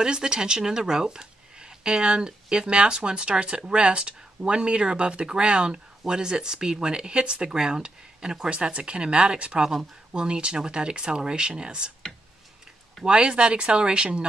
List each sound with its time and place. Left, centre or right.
0.0 s speech: centre
13.0 s speech: centre